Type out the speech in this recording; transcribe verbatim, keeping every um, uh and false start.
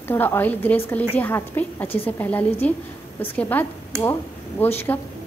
थोड़ा oil grace कर लीजिए हाथ पे, अच्छे से फैला लीजिए। उसके बाद वो गोश्त का।